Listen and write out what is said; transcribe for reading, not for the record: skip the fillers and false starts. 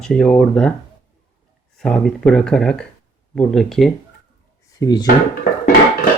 Parçayı orada sabit bırakarak buradaki switch'i.